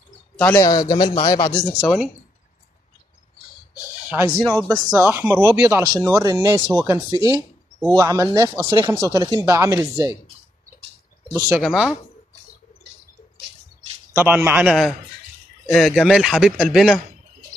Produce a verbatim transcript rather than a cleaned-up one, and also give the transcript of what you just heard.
تعالى يا جمال معايا بعد اذنك ثواني. عايزين عود بس أحمر وأبيض علشان نوري الناس هو كان في إيه وعملناه في قصريه خمسة وتلاتين بقى عامل إزاي. بصوا يا جماعة، طبعا معانا آه، جمال حبيب قلبنا.